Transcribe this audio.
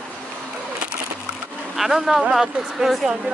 I don't know about Christmas.